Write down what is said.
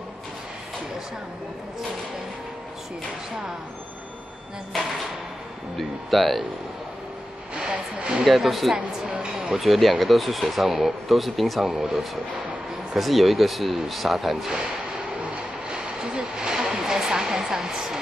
雪上摩托车跟雪上那是什么车？履带。履带车应该都是战车。我觉得两个都是水上摩，都是冰上摩托车，可是有一个是沙滩车。就是它可以在沙滩上骑。